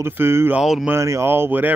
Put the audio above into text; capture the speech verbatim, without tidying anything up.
The food, all the money, all whatever.